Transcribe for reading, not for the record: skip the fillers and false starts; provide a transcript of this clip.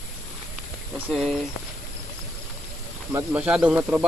Kasi masyadong matrabaho.